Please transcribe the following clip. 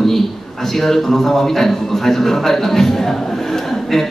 に足軽殿様みたいなことを最初考えたんですね。で、